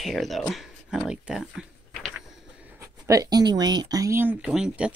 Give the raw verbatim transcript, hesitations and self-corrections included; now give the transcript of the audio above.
Hair though. I like that. But anyway, I am going, that's